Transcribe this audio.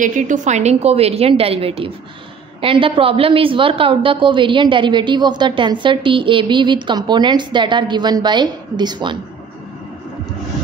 Related to finding covariant derivative. And the problem is work out the covariant derivative of the tensor TAB with components that are given by this one.